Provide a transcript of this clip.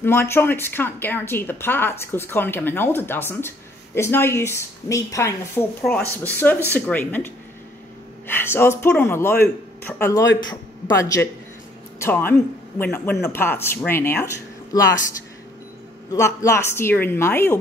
Maytronics can't guarantee the parts because Konica Minolta doesn't. There's no use me paying the full price of a service agreement. So I was put on a low budget time when the parts ran out last year in May or